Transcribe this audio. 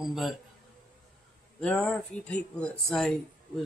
But there are a few people that say